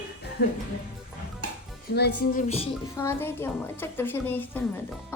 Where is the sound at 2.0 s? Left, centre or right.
Left.